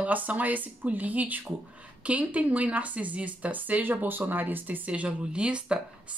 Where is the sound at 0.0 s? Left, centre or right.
Right.